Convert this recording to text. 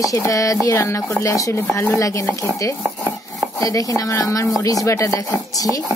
সেটা দিয়ে রান্না করলে আসলে ভালো লাগে না খেতে। তাই দেখেন আমার মরিচ বাটা দেখাচ্ছি।